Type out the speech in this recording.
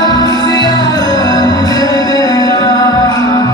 Siya Ram Jai Jai Ram.